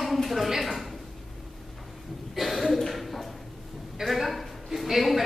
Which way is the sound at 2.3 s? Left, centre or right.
Centre.